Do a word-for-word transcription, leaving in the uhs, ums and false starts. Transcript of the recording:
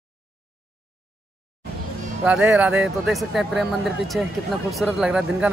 राधे राधे। तो देख सकते हैं प्रेम मंदिर पीछे कितना खूबसूरत लग रहा है दिन का।